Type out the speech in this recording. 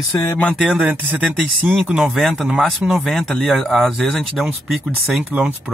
Isso é mantendo entre 75 e 90, no máximo 90 ali. Às vezes a gente dá uns picos de 100 km por